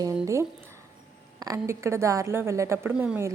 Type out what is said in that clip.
చేయండి. అండ్ ఇక్కడ దారిలో వెళ్ళేటప్పుడు మేము.